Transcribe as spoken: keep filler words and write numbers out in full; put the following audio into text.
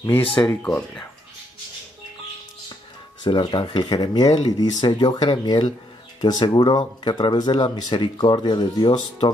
Misericordia. Es el arcángel Jeremiel y dice: yo, Jeremiel, te aseguro que a través de la misericordia de Dios todo